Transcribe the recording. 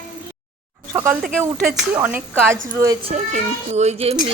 সকাল থেকে উঠেছি, অনেক কাজ রয়েছে, কিন্তু ওই যে।